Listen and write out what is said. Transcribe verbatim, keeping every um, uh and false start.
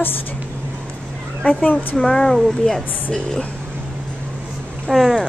I think tomorrow we'll be at sea. I don't know.